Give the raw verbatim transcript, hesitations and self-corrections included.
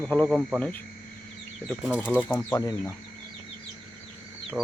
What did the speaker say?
ভালো কোম্পানির, এটা কোনো ভালো কোম্পানির না। তো।